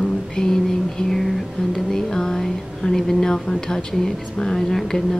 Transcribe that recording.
Painting here under the eye. I don't even know if I'm touching it because my eyes aren't good enough.